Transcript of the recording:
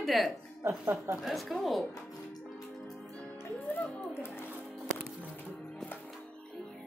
That. That's cool. Are you not organized?